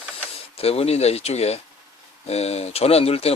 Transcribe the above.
대부분이 이제 이쪽에 전원 누를 때는.